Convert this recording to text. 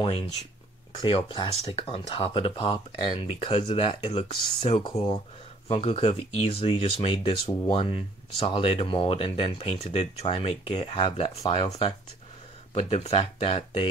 Orange clear plastic on top of the pop, and because of that, it looks so cool. Funko could have easily just made this one solid mold and then painted it, try and make it have that fire effect. But the fact that they